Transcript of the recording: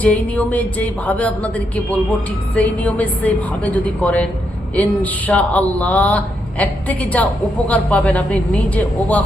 যেই নিয়মে যেইভাবে আপনাদেরকে বলবো ঠিক সেই নিয়মে সেইভাবে যদি করেন ইনশাআল্লাহ এক থেকে যা উপকার পাবেন আপনি নিজে অবাক।